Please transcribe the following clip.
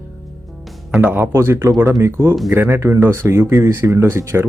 And ఆపోజిట్లో కూడా మీకు గ్రానైట్ విండోస్, UPVC Windows ఇచ్చారు.